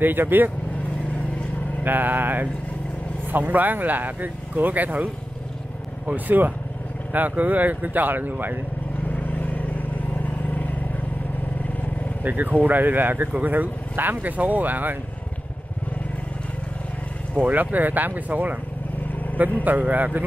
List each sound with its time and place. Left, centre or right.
0.0 s speech: right
1.9 s speech: right
6.1 s speech: right
9.1 s vehicle: left
12.2 s speech: right
17.4 s speech: right
19.6 s speech: right